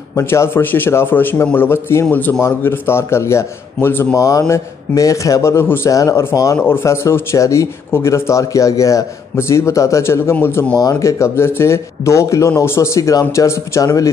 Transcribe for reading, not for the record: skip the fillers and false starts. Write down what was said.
मंशियात फरोशी, शराब फरोशी में मुलव्वस 3 मुलजमान को गिरफ्तार कर लिया। मुलजमान में खैबर हुसैन, अरफान और फैसल चैरी को गिरफ्तार किया गया है। मज़ीद बताता चलूँ कि मुलजमान के कब्जे से 2 किलो 980 ग्राम चरस, 95।